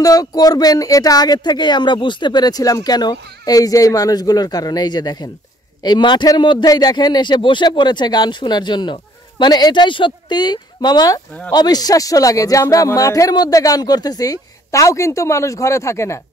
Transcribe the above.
করবেন এটা আগের থেকেই আমরা বুঝতে পেরেছিলাম। কেন? এই যে এই মানুষগুলোর কারণে। এই যে দেখেন, এই মাঠের মধ্যেই দেখেন এসে বসে পড়েছে গান শোনার জন্য। মানে এটাই সত্যি মামা অবিশ্বাস্য লাগে যে আমরা মাঠের মধ্যে গান করতেছি, তাও কিন্তু মানুষ ঘরে থাকে না।